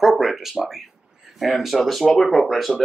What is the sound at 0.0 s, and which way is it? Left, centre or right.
Speech, centre.